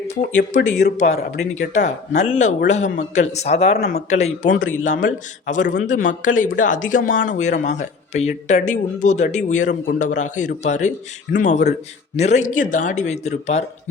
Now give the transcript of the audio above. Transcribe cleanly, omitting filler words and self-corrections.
எப்படி இருப்பார் அப்படின்னு கேட்டால், நல்ல உலக மக்கள் சாதாரண மக்களை போன்று இல்லாமல் அவர் மக்களை விட அதிகமான உயரமாக, இப்போ 8 அடி 9 அடி உயரம் கொண்டவராக இருப்பார். இன்னும் அவர் நிறைய தாடி வைத்திருப்பார்.